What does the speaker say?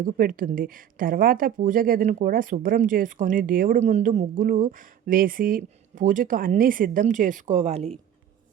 పెడుతుంది. తర్వాత పూజ గదిని కూడా శుభ్రం చేసుకొని దేవుడి ముందు ముగ్గులు వేసి పూజకు అన్నీ సిద్ధం చేసుకోవాలి.